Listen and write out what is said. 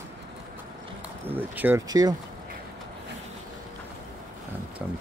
Ez egy Churchill. Nem tudom.